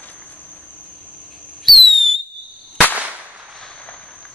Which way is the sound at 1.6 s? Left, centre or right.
Centre.